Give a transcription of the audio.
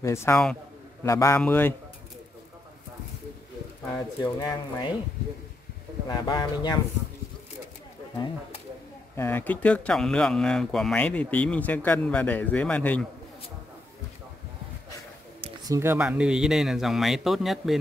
Về sau là 30. Chiều ngang máy là 35. Đấy. Kích thước trọng lượng của máy thì tí mình sẽ cân và để dưới màn hình. Xin các bạn lưu ý đây là dòng máy tốt nhất bên.